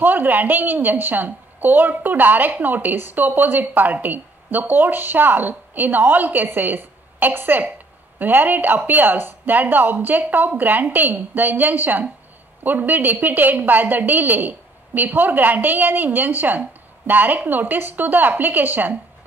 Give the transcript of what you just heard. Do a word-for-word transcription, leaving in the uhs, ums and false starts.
Before granting injunction, court to direct notice to opposite party. The court shall, in all cases, except where it appears that the object of granting the injunction would be defeated by the delay, before granting an injunction, direct notice to the application.